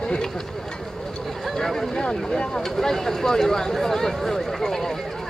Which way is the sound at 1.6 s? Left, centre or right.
Centre.